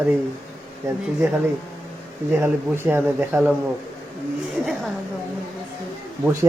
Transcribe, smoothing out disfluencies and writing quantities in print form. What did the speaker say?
তুই যে খালি বসে আনে দেখালো মোক। দেখানো তো মুই বসে। বসে।